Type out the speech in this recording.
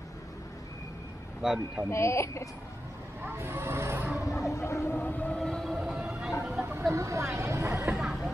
Vai bị thần. Mình là công dân nước ngoài đấy.